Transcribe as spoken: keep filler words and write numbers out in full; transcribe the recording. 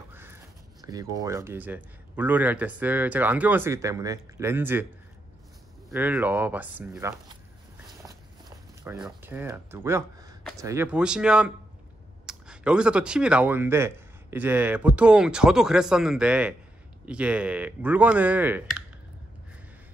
그리고 여기 이제 물놀이 할 때 쓸, 제가 안경을 쓰기 때문에 렌즈를 넣어봤습니다. 이건 이렇게 놔두고요. 자, 이게 보시면 여기서 또 팁이 나오는데, 이제 보통 저도 그랬었는데 이게 물건을